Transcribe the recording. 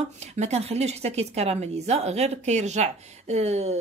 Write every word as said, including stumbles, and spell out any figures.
ما كنخليوش حتى كيتكراميليزا، غير كيرجع. آه.